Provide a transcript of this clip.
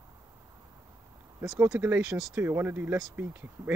Let's go to Galatians 2. I want to do less speaking.